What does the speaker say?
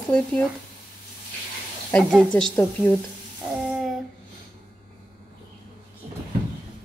Взрослые пьют? А дети что пьют?